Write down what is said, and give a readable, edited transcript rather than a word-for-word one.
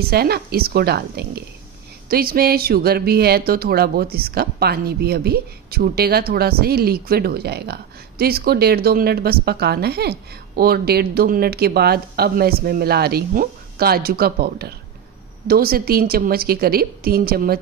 है ना, इसको डाल देंगे। तो इसमें शुगर भी है तो थोड़ा बहुत इसका पानी भी अभी छूटेगा, थोड़ा सा ही लिक्विड हो जाएगा। तो इसको 1.5-2 मिनट बस पकाना है। और 1.5-2 मिनट के बाद अब मैं इसमें मिला रही हूँ काजू का पाउडर, 2 से 3 चम्मच के करीब, 3 चम्मच।